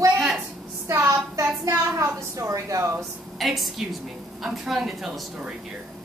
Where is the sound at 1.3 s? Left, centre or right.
Right.